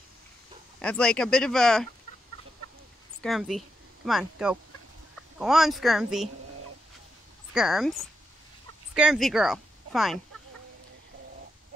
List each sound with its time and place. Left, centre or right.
0.7 s speech: centre
3.2 s speech: centre
7.5 s speech: centre